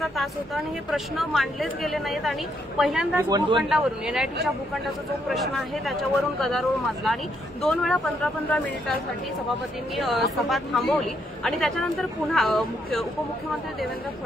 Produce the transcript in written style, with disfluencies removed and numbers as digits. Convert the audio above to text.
तास होता आणि हे प्रश्न मांडलेच गेले नाहीत आणि पहिल्यांदाच भूखंडावरून, एनआयटीच्या भूखंडाचा जो प्रश्न आहे त्याच्यावरून गदारोळ माजला आणि दोन वेळा 15-15 मिनिटांसाठी सभापतींनी सभा थांबवली आणि त्याच्यानंतर पुन्हा उपमुख्यमंत्री देवेंद्र.